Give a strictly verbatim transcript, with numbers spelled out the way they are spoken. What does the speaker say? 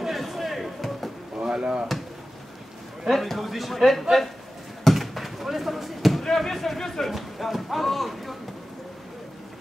Voilà. Eh, eh, eh.